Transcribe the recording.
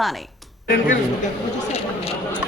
Ghani.